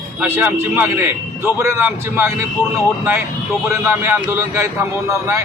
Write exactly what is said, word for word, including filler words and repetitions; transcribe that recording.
अशी आमची मागणी आहे. जोपर्यंत आमची मागणी पूर्ण होत नाही, तोपर्यंत आम्ही आंदोलन काही थांबवणार नाही.